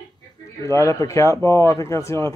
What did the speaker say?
You light up a cat ball? I think that's the only